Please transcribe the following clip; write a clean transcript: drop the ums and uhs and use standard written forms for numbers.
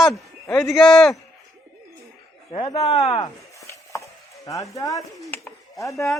এইদিকে। দাদা সাজ্জাদ, দাদা।